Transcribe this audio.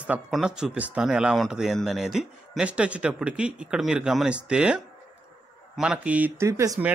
తప్పకుండా చూపిస్తాను ఎలా ఉంటుంది ఏందనేది. నెక్స్ట్ వచ్చేటప్పటికి ఇక్కడ మీరు గమనిస్తే మనకి 3 ఫేస్.